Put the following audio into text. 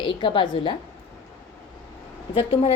एका बाजूला. जर तुम्हाला